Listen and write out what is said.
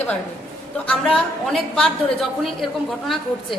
পারবে। তো আমরা অনেকবার ধরে যখনই এরকম ঘটনা ঘটছে।